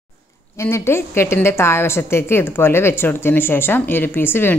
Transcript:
എന്നിട്ട് കെട്ടിന്റെ താഴ്വശത്തേക്ക് ഇതുപോലെ വെച്ച് കൊടുത്തതിന് ശേഷം ഈ ഒരു പീസ് വീണ്ടും